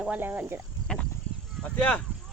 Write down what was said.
കൊല്ലം കാണിച്ചത്. കണ്ടാ?